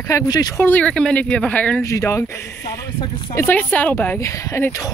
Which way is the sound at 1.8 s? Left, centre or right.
Left.